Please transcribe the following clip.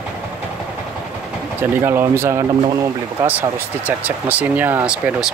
Jadi kalau misalkan teman-teman mau beli bekas harus dicek-cek mesinnya, speedo.